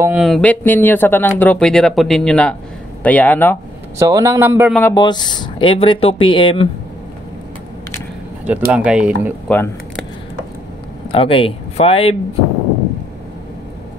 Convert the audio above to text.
Kung bet ninyo sa tanang draw, pwede ra po ninyo na tayaan, no? So unang number mga boss, every 2 PM. Jot lang kay kuan. Okay, 5.